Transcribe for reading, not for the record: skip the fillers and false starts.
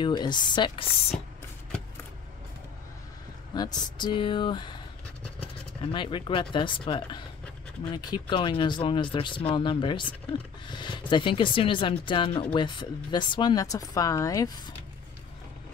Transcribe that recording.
Is 6. Let's do, I might regret this, but I'm going to keep going as long as they're small numbers. So I think as soon as I'm done with this one, that's a 5.